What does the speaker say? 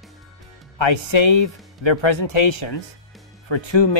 I save their presentations for two